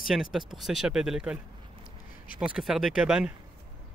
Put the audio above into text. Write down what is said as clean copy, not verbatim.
Aussi un espace pour s'échapper de l'école. Je pense que faire des cabanes,